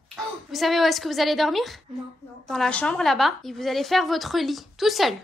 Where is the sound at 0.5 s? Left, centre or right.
Centre.